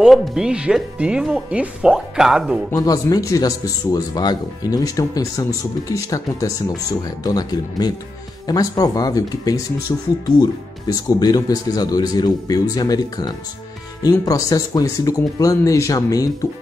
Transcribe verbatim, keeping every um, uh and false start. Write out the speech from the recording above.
Objetivo e focado. Quando as mentes das pessoas vagam e não estão pensando sobre o que está acontecendo ao seu redor naquele momento, é mais provável que pensem no seu futuro, descobriram pesquisadores europeus e americanos, em um processo conhecido como planejamento.